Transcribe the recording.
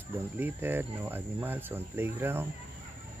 Don't litter, no animals on playground.